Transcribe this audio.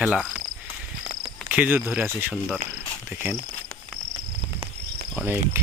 খেলা খেজুর ধরে আছে সুন্দর, দেখেন অনেক।